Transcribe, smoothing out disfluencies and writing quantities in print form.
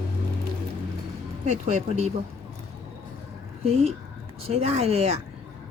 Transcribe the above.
ได้ถ้วยพอดีบ่ เฮ้ย ใช้ได้เลยอะ